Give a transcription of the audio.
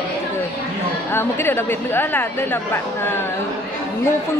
Một cái điều đặc biệt nữa là đây là bạn Ngô Phương.